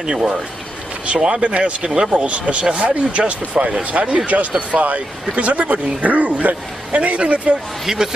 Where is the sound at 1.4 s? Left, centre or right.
Right.